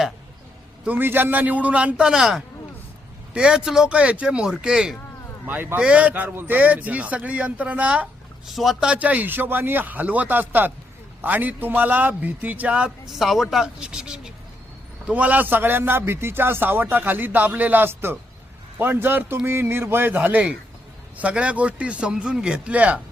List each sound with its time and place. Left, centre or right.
0.9 s a man's voice: right; by 4.9 s centre
5.5 s a man's voice: right
8.4 s speech: centre
8.9 s a man's voice: centre
13.1 s a woman's voice: centre